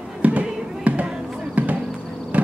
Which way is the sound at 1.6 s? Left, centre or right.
Right.